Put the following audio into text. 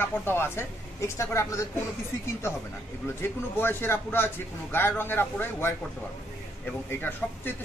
কাপড় দেওয়া আছে, এক্সট্রা করে আপনাদের কোনো কিছুই কিনতে হবে না। এগুলো যে কোনো বয়সের আপুরা, যে কোনো গায়ের রঙের আপুরাই ওয়্যার করতে পারবে। এবং এটা সবচেয়ে